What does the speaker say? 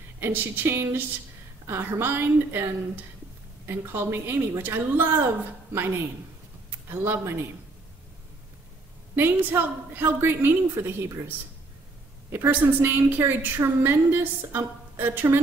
And she changed her mind and called me Amy, which I love my name. I love my name. Names held great meaning for the Hebrews. A person's name carried a tremendous